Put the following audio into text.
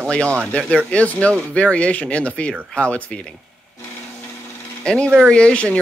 On. There is no variation in the feeder, how it's feeding. Any variation you're